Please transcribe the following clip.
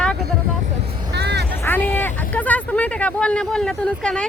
अगोदरच असं. आणि कसं असतं माहितीये का, बोलण्या बोलण्यातूनच का नाही.